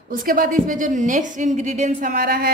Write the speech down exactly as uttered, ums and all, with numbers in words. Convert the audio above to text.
उसके बाद इसमें जो नेक्स्ट इंग्रेडिएंट्स हमारा है।